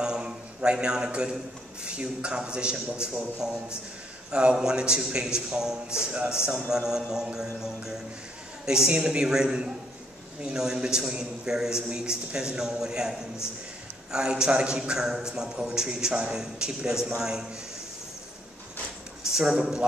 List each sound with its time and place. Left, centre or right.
0.0 s a sound: centre
1.9 s a man's voice: centre
14.1 s a man's voice: centre
19.3 s a man's voice: centre